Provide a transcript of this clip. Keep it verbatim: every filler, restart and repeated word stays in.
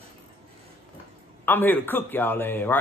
I'm here to cook y'all ass, right?